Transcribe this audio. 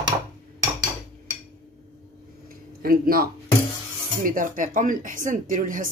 عندنا السميده رقيقه، من الأحسن ديروا لها.